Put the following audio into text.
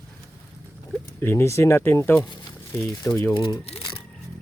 Linisin natin to kasi ito yung